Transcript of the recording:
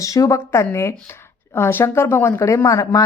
शिवभक्तांनी Shankar भगवानकडे.